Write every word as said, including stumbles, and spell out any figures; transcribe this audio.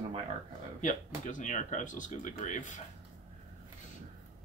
Into my archive. Yep, it goes in the archives. Those go to the grave.